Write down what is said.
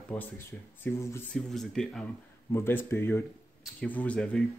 Rapport sexuel. Si vous étiez en mauvaise période, que vous avez eu